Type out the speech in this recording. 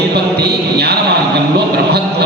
ఉత్పత్తి జ్ఞాన మార్గంలో బ్రహ్మత్వ.